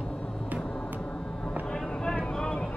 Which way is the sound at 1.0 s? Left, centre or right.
Left.